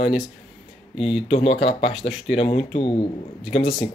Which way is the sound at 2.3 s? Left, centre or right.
Left.